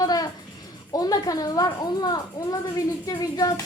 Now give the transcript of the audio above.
Onun da kanalı var. Onunla da birlikte video.